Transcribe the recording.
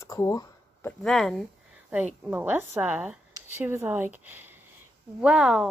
Cool. But then, like, Melissa, she was all like, well,